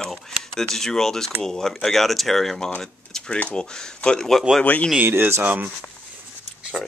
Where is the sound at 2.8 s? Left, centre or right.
Centre.